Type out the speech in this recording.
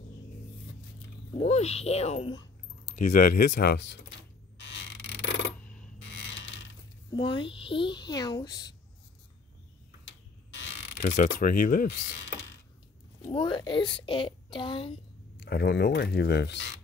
Where him? He's at his house. Why he house? Because that's where he lives. Where is it, Dad? I don't know where he lives.